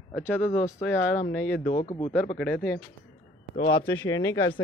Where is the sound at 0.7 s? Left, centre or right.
Centre.